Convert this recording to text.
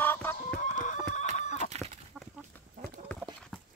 (no speech)